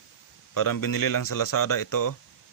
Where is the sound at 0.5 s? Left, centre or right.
Left.